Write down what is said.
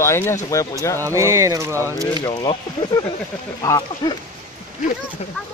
Doainnya supaya punya. Amin ya rabbal alamin. Amin ya Allah.